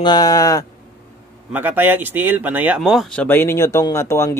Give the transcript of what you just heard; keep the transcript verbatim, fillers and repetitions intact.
Uh, makatayag S T L, panaya mo, sabay ninyo tong atuang.